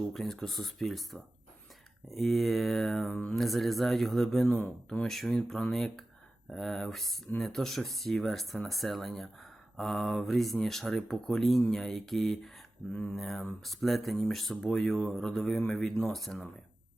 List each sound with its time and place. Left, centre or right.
0.1 s speech: centre
3.1 s speech: left
3.3 s speech: centre